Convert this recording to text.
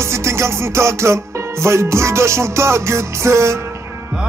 Den ganzen Tag lang, weil Brüder schon Tage zählen.